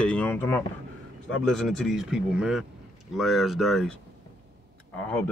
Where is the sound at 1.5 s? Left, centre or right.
Centre.